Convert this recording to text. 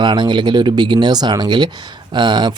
ആണെങ്കിൽ അല്ലെങ്കിൽ ഒരു ബിഗിനേഴ്സ് ആണെങ്കിൽ.